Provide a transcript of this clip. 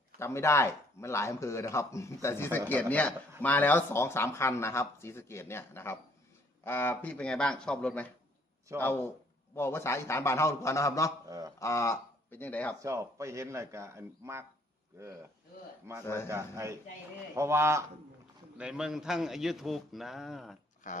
จำไม่ได้มันหลายอำเภอนะครับ แต่ศรีสะเกษเนี่ยมาแล้วสองสามคันนะครับศรีสะเกษเนี่ยนะครับพี่เป็นไงบ้างชอบรถไหม ชอบ เอาบอกภาษาอีสานบ้านเฮาดีกว่านะครับเนาะ เออ เป็นยังไงครับ ชอบไปเห็นแล้วก็อันมักเออมักแล้วก็ไอเพราะว่าในเมืองทั้ง YouTube นะ ครับ